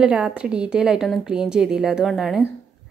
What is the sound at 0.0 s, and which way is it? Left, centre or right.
A woman's voice, centre.